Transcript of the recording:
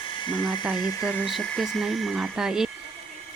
मग आता हे तर शक्यच नाही. मग आता एक.